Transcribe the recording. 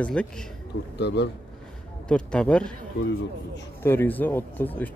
Lik 4 1 4 1 433. 433.